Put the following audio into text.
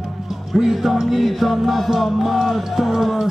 We don't need another murderer.